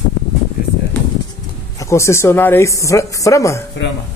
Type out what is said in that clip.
A concessionária aí, Frama? Frama.